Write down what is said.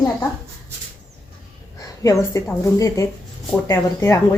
आता व्यवस्थित आवरून घेते. ओट्यावरती रांगोळी.